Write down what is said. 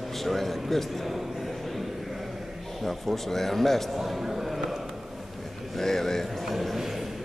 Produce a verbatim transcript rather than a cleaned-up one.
Se è questo. No, forse lei è il maestro. Lei, lei.